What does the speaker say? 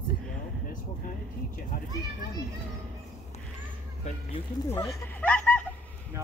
Well, this will kind of teach you how to be coordinated. But you can do it.